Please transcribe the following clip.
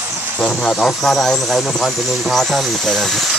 Steffen hat auch gerade einen reingebrannt in den Tartan mit seiner